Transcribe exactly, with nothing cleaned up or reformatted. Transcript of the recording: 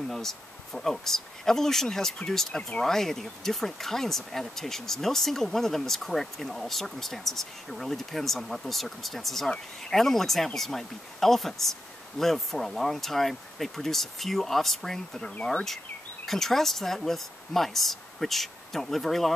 Those for oaks. Evolution has produced a variety of different kinds of adaptations. No single one of them is correct in all circumstances. It really depends on what those circumstances are. Animal examples might be elephants live for a long time. They produce a few offspring that are large. Contrast that with mice, which don't live very long.